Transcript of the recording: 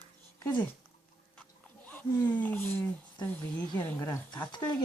그지? 이게 뭐 얘기하는 거랑 다 틀리게.